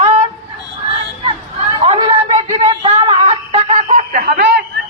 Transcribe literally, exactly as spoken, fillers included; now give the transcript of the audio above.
অবিলম্বে ডিমের দাম আট টাকা করতে হবে।